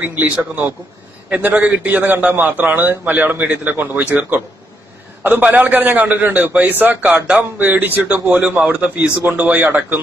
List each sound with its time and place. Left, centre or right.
0.0 s a man's voice: right
5.4 s a man's voice: right
7.6 s speech: right
8.4 s a man's voice: right